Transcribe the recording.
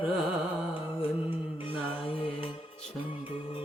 나의 천국.